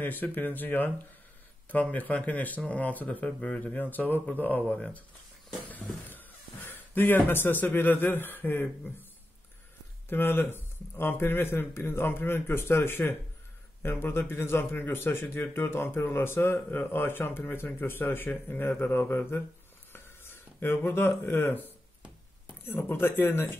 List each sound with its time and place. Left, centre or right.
0.0 s speech: left
4.7 s speech: left
5.7 s speech: left
10.0 s a man's voice: left
12.4 s a man's voice: left
19.9 s a sound: left
22.7 s a man's voice: left